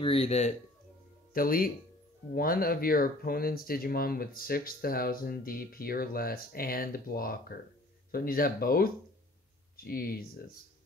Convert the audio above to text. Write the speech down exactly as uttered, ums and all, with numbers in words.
Read it. Delete one of your opponent's Digimon with six thousand D P or less and blocker. So it needs to have both? Jesus.